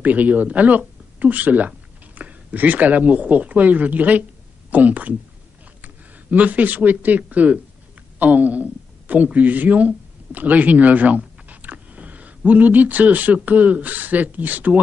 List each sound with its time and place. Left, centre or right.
0.0 s a woman's voice: right
6.3 s speech: right